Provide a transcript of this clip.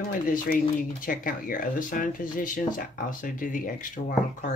With this reading, you can check out your other sign positions. I also do the extra wild card.